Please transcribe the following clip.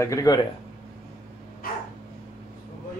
Григория.